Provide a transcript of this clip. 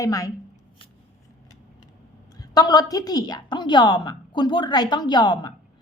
ไหม ต้องลดทิฐิอ่ะ ต้องยอมอ่ะ คุณพูดอะไรต้องยอมอ่ะ